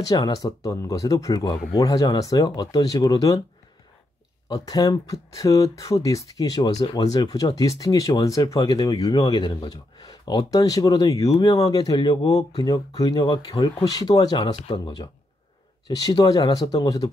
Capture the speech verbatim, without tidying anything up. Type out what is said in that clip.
하지 않았었던 것에도 불구하고. 뭘 하지 않았어요? 어떤 식으로든 attempt to distinguish oneself죠. distinguish oneself 하게 되면 유명하게 되는 거죠. 어떤 식으로든 유명하게 되려고 그녀, 그녀가 결코 시도하지 않았었던 거죠. 시도하지 않았었던 것에도.